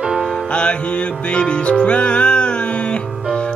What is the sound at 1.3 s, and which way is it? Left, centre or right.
Music, left.